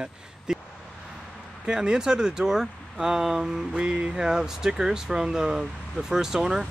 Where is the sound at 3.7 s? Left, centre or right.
Right.